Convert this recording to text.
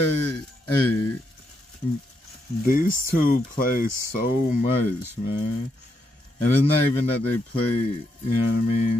Hey, these two play so much, man. And it's not even that they play, you know what I mean?